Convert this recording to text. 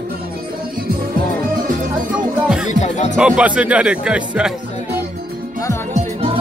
Ɔl pasenja dɛn kam insay.